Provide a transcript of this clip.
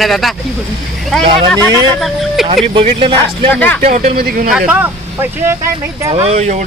दादानी आम्ही बघितलं ना, असल्या मोठ्या हॉटेलमध्ये घेऊन आले. पैसे काय नाही द्या. हो, एवढं.